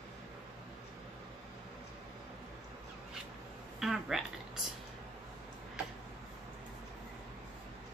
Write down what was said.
All right.